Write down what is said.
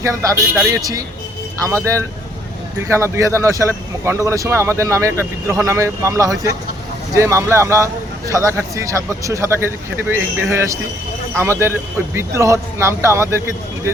এখানে দাঁড়িয়েছি। আমাদের পিলখানা 2009 সালে গণ্ডগোলের সময় আমাদের নামে একটা বিদ্রোহ নামে মামলা হয়েছে, যে মামলায় আমরা সাজা খাটছি, 7 বছর সাজা খেটে বের হয়ে আসছি। আমাদের ওই বিদ্রোহ নামটা আমাদেরকে।